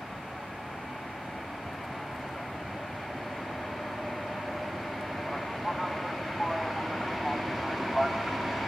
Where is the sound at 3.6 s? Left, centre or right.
Centre.